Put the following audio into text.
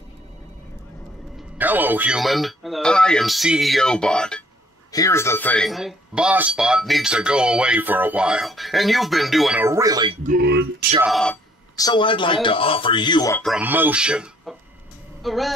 Hello, human. Hello. I am CEO Bot. Here's the thing. Okay. Boss Bot needs to go away for a while, and you've been doing a really good job. So I'd like to offer you a promotion. Alright.